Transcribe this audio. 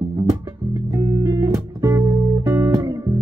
(no speech)